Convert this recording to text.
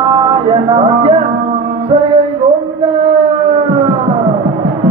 Govinda.